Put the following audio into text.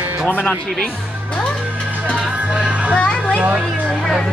The woman on TV? What? But I'm way prettier than her.